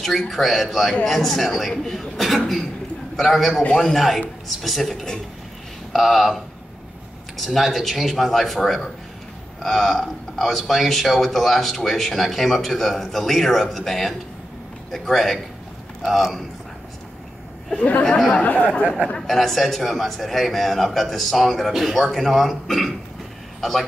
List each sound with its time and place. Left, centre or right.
0.3 s a man's voice: centre
17.7 s speech: left
19.2 s speech: centre